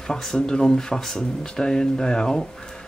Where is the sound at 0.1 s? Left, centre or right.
Centre.